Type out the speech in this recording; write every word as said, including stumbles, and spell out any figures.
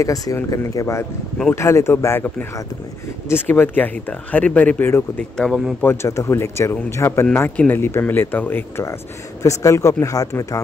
का सेवन करने के बाद मैं उठा लेता हूँ बैग अपने हाथ में, जिसके बाद क्या ही था, हरे भरे पेड़ों को देखता हुआ मैं पहुँच जाता हूँ लेक्चर रूम, जहाँ पर नाक की नली पे मैं लेता हूँ एक क्लास। फिर स्कल को अपने हाथ में थाम।